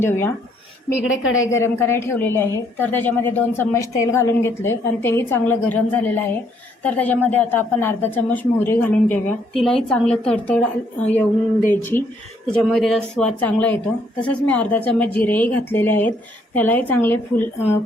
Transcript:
देऊया. मी इकडे कढई गरम करायला ठेवलेली आहे, तर त्याच्यामध्ये 2 चम्मच तेल घालून घेतले आणि तेही चांगलं गरम झालेलं आहे. तर त्याच्यामध्ये आता आपण अर्धा चम्मच मोहरी घालून घेऊया. तिलाही चांगलं तडतड येऊन द्यायची, त्याच्यामुळे त्याचा स्वाद चांगला येतो. तसंच मी अर्धा चम्मच जिरेही घातलेले आहेत, त्यालाही चांगले फुल.